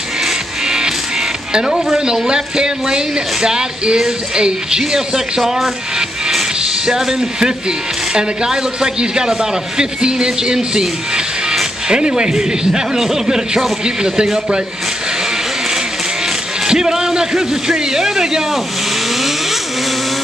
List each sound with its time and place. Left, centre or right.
0.7 s music: centre
2.2 s speech: right
7.1 s speech: right
13.8 s speech: right
16.6 s a man's voice: right